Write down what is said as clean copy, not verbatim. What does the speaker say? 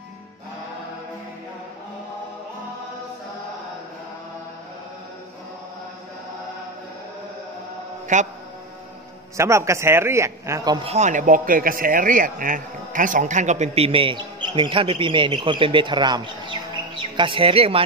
ครับ สำหรับกระแสเรียกนะของพ่อเนี่ยบอกเกิดกระแสเรียกนะทั้งสองท่านก็เป็นปีเมหนึ่งท่านเป็นปีเมหนึ่งคนเป็นเบทาราม กระแสเรียกมา